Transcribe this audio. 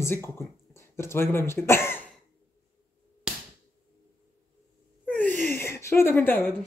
زيكوكن. درت تبارك الله مش كده. شو هذا كنت.